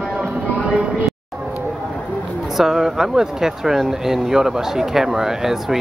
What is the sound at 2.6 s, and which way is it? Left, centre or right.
Speech, centre.